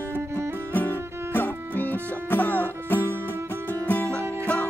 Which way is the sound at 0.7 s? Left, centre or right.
Left.